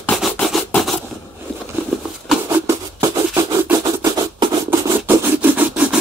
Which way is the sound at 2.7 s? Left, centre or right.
Centre.